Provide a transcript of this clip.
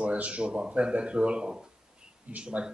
Elsősorban trendekről, a instrument.